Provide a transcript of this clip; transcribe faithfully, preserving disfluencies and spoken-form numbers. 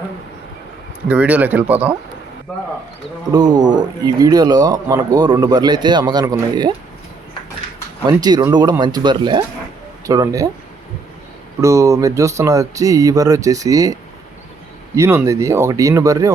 ఇంకా వీడియోలోకి వెళ్ళిపోదాం. ఇప్పుడు ఈ వీడియోలో మనకు రెండు బర్రెలు అయితే అమ్మకానికి ఉన్నాయి. మంచి రెండు కూడా మంచి బర్రెలే చూడండి. ఇప్పుడు మీరు చూస్తున్న వచ్చి ఈ బర్రె వచ్చేసి ఈయన ఉంది. ఇది ఒకటి ఈయన బర్రె.